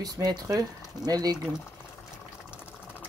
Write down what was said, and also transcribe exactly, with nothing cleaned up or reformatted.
Puisse mettre mes légumes.